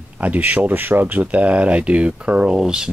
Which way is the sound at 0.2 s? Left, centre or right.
Right.